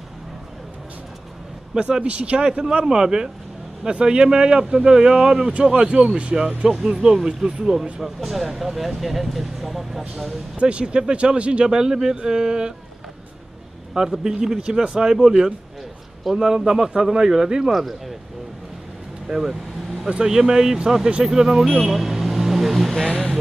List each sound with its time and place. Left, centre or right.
1.8 s a man's voice: right; by 10.0 s centre
10.6 s speech: right
13.9 s a man's voice: centre
17.6 s speech: centre
19.2 s a man's voice: centre